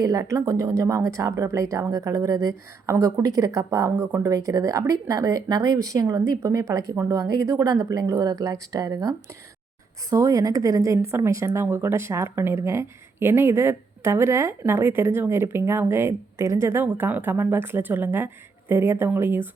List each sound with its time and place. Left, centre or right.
0.0 s a woman's voice: right
16.8 s speech: right